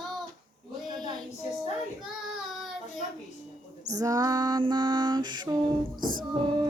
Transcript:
Вот когда они все стали, пошла песня. За нашу свободу.